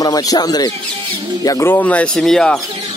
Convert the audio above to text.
Рамачандры и огромная семья.